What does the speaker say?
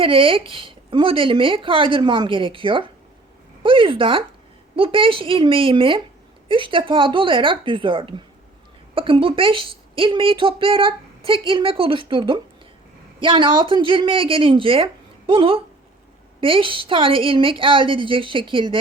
Modelimi kaydırmam gerekiyor. Bu yüzden bu 5 ilmeğimi 3 defa dolayarak düz ördüm. Bakın bu 5 ilmeği toplayarak tek ilmek oluşturdum. Yani 6. ilmeğe gelince bunu 5 tane ilmek elde edecek şekilde.